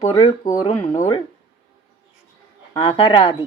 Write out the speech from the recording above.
பொருள் கூறும் நூல் அகராதி.